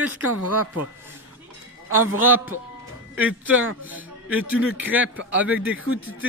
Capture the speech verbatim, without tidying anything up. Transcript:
Qu'est-ce qu'un wrap? Un wrap est un est une crêpe avec des crudités.